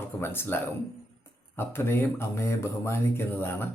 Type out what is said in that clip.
മനസ്സിലാകും അപ്പനെയും അമ്മയെയും ബഹുമാനിക്കുന്നതാണ്.